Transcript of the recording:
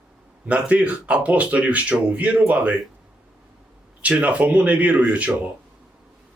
На тих апостолів, що увірували, чи на Фому невіруючого?